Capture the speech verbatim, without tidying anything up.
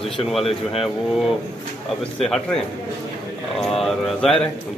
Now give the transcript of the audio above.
Opposition वाले जो हैं वो अब इससे हट रहे हैं और ज़ाहिर है।